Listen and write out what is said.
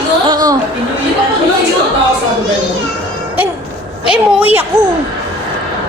Oo. Wala tao sa Dubai mo. Eh, umuwi ako.